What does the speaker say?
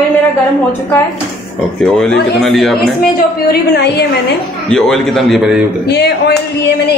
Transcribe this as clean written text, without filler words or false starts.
मेरा गर्म हो चुका है। ओके, ऑयल ये कितना लिया आपने? इसमें जो प्यूरी बनाई है मैंने, ये ऑयल कितना लिया पहले ये बताइए। ये ऑयल लिए मैंने।